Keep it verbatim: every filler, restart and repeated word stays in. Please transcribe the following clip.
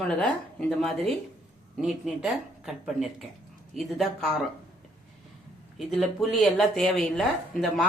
மிளகா இந்த மாதிரி நீட் நீட்டாக கட் பண்ணியிருக்கேன். இதுதான் காரம். இதில் புளி எல்லாம் தேவையில்லை. இந்த மா.